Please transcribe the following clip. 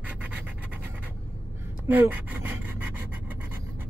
No.